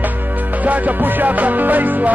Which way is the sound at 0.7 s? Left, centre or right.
Right.